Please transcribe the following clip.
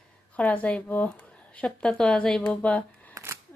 করা যাইব, সবতা তোয়া যাইব বা।